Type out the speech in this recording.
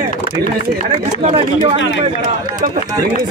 நீங்க வாங்க.